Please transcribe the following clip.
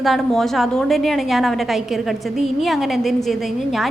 മോശം. അതുകൊണ്ട് തന്നെയാണ് ഞാൻ അവന്റെ കൈ കയറി കടിച്ചത്. ഇനി അങ്ങനെ എന്തെങ്കിലും ചെയ്ത് കഴിഞ്ഞാൽ ഞാൻ